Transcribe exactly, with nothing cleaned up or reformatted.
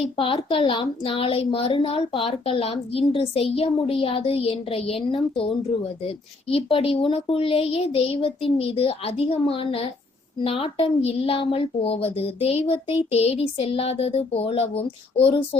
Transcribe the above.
பார்க்கலாம், நாளை மறுநாள் பார்க்கலாம், இன்று செய்ய முடியாது என்ற எண்ணம் தோன்றுவது. இப்படி உனக்குள்ளேயே தெய்வத்தின் மீது அதிகமான நாட்டம் இல்லாமல் போவது, தெய்வத்தை தேடி செல்லாதது போலவும் ஒரு.